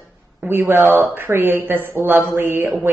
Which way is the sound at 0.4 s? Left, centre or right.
Right.